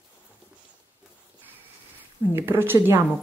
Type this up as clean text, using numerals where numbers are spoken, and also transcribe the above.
Quindi procediamo.